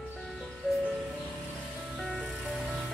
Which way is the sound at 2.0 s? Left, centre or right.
Centre.